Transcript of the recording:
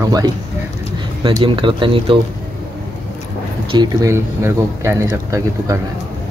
हूँ भाई, मैं जिम करता नहीं तो चीट मील मेरे को कह नहीं सकता कि तू कर रहा है।